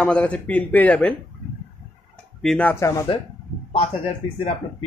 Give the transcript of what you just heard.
আমাদের কাছে পিন পেয়ে যাবেন, পিন আছে আমাদের 5000 পিসের আপনার।